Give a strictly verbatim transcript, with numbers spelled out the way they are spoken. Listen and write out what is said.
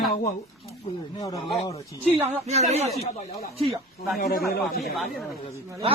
ဟိုဟိုနှစ်ယောက်တော့တော့ချီ ချီရ နှစ်ယောက်တော့ချီချီရ နှစ်ယောက်တော့တော့ချီ။